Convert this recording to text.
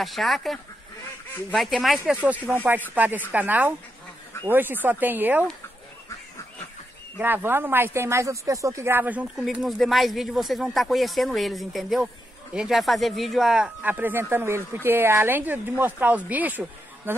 Chácara. Vai ter mais pessoas que vão participar desse canal. Hoje só tem eu gravando, mas tem mais outras pessoas que gravam junto comigo nos demais vídeos. Vocês vão estar conhecendo eles, entendeu? A gente vai fazer vídeo apresentando eles, porque além de mostrar os bichos, nós